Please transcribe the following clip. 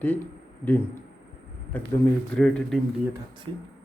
ডিম, একদম এই গ্রেড ডিম দিয়ে থাকছি।